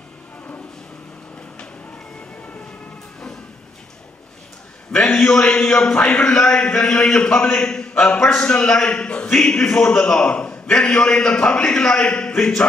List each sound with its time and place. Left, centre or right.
4.9 s a man's voice: centre